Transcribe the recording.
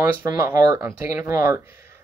From my heart. I'm taking it from my heart.